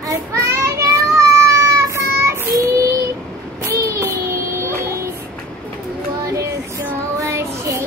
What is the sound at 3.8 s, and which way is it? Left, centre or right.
Child singing, right.